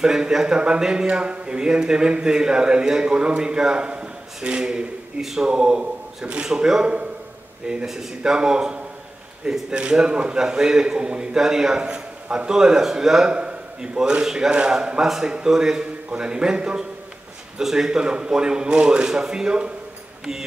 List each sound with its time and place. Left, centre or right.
0.0 s a man's voice: centre
6.4 s a man's voice: centre